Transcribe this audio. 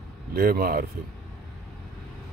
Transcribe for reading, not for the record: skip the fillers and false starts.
ليه ما عارفين؟